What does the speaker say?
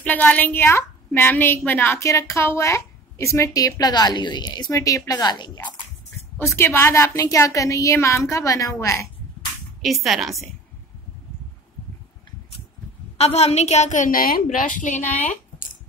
लगा लेंगे आप। मैम ने एक बना के रखा हुआ है, इसमें टेप लगा ली हुई है, इसमें टेप लगा लेंगे आप। उसके बाद आपने क्या करना है, ये मैम का बना हुआ है इस तरह से। अब हमने क्या करना है, ब्रश लेना है।